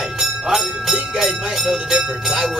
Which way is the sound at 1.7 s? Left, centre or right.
Centre.